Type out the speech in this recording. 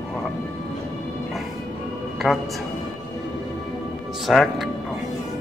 3, 4, 5.